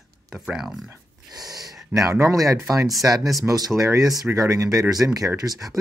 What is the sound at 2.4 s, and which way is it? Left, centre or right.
Speech, right.